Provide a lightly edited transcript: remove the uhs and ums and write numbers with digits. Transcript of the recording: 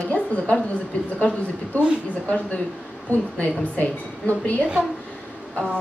Агентства за каждую запятую и за каждый пункт на этом сайте. Но при этом